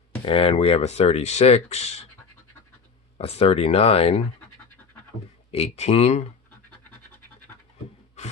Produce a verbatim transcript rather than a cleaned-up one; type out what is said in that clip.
And we have a thirty-six, a thirty-nine, eighteen,